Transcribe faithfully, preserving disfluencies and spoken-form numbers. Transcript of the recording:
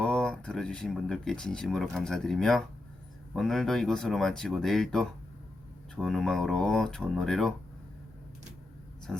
들어주신 분들께 진심으로 감사드리며 오늘도 이것으로 마치고 내일 또 좋은 음악으로 좋은 노래로.